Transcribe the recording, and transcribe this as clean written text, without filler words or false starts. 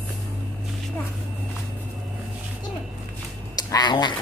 Alah.